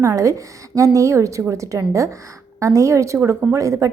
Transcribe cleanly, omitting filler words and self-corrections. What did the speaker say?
അളവിൽ ഞാൻ നെയ്യ് ഒഴിച്ചു കൊടുത്തിട്ടുണ്ട്. ആ നെയ്യ് ഒഴിച്ച് കൊടുക്കുമ്പോൾ ഇത്